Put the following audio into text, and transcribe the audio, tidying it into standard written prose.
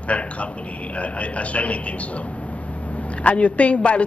Parent company. I certainly think so. And you think by the